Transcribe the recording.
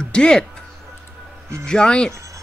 Dip! You giant.